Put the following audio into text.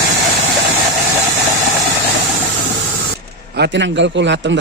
Tinanggal ko lahat ng